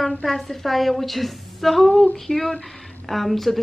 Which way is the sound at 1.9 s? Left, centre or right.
Left.